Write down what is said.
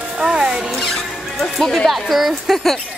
Alrighty. We'll be back through.